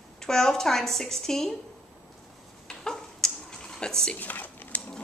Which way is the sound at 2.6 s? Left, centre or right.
Centre.